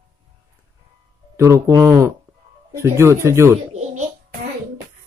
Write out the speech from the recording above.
Itu rukuk. Sujud, sujud. Ini.